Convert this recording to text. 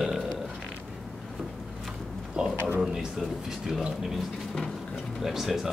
Oronasal fistula, that means the abscess.